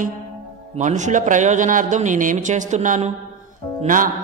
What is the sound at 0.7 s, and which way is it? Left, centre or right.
Music, right.